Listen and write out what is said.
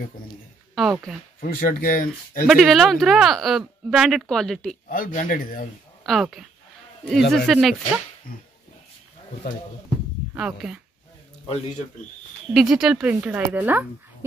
ಬೇಕು ನಿಮಗೆ. Full ಶರ್ಟ್ಗೆ. But ಇದೆಲ್ಲ ಒಂಥರ branded quality. All branded ಇದೆ ಆಲ್. ಓಕೆ, ಇದು sir next? Okay. All digital print. Digital printed ಇದೆಲ್ಲ.